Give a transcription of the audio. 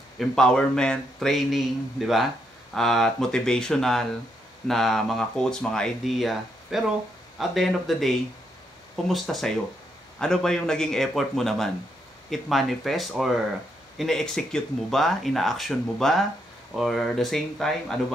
Empowerment, training, di ba? At motivational na mga quotes, mga idea. Pero at the end of the day, kumusta sa'yo? Ano ba yung naging effort mo naman? It manifest or ine-execute mo ba? Ina-action mo ba? Or the same time, ano ba?